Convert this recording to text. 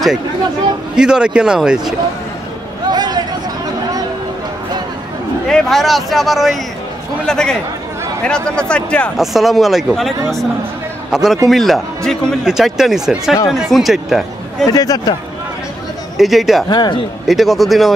চাই কি দরে কেনা হয়েছে? এই ভাইরা আসছে আবার ওই কুমিল্লা থেকে, এনার জন্য চারটা। আসসালামু আলাইকুম। আপনারা কুমিল্লা? জি, কুমিল্লা। কি চারটা নিছেন? কোন চারটা? এই যে চারটা। এই যে এইটা? হ্যাঁ। এটা কতদিন?